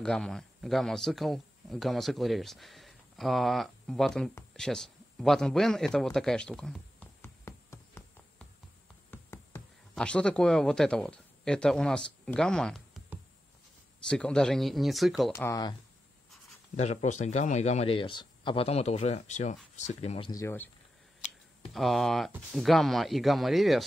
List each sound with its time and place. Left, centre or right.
0.0 s speech: centre
9.1 s a sound: centre
14.0 s speech: centre
15.3 s speech: centre
16.7 s speech: left; by 20.7 s centre
21.7 s speech: centre